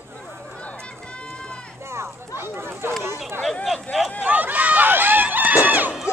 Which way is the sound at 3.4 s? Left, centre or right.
Centre.